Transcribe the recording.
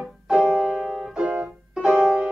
(no speech)